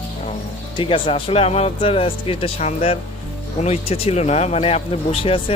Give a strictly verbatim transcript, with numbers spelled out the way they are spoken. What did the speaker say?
ও, ঠিক আছে। আসলে আমার তো আজকে এটা সন্ধ্যার কোনো ইচ্ছে ছিল না, মানে আপনি বসে আছেন।